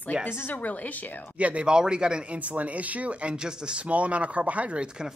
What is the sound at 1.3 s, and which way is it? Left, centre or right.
Speech, right.